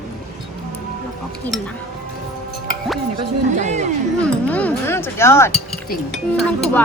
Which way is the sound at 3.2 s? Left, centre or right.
Right.